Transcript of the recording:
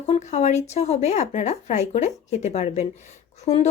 যখন খাওয়ার ইচ্ছা হবে আপনারা ফ্রাই করে খেতে পারবেন। সুন্দর।